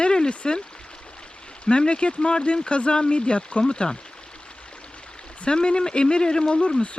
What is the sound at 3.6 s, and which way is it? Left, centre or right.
Speech, left.